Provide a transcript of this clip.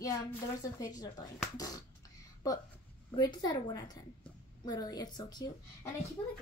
Yeah, the rest of the pages are blank. But rate this at a 1 out of 10. Literally, it's so cute. And I keep it like